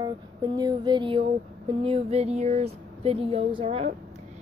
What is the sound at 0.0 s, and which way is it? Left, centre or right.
A woman's voice, centre.